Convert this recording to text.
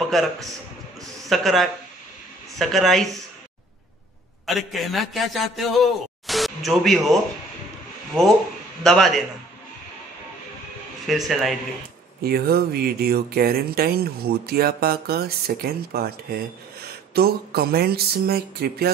सकराइस, अरे कहना क्या चाहते हो? जो भी हो वो दबा देना। फिर से लाइट गई। यह वीडियो क्वारंटाइन हुतियापा का सेकंड पार्ट है, तो कमेंट्स में कृपया।